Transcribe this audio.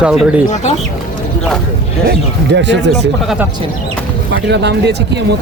Already. 1.5 লক্ষ টাকা চাচ্ছেন। পাটিরা দাম দিয়েছে কি?